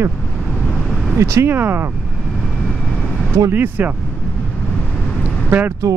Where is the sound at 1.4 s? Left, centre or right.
Right.